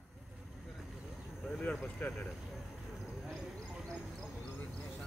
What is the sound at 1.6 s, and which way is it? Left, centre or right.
Speech, left.